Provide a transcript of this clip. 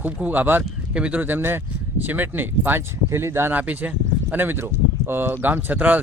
ખૂબ ખૂબ આભાર કે મિત્રો તેમને સિમેન્ટની 5 થેલી દાન આપી છે. અને મિત્રો ગામ છત્રાળા.